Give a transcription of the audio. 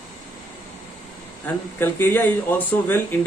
And Calcarea is also well